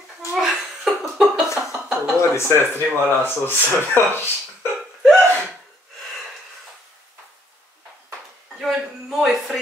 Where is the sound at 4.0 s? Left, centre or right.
Left.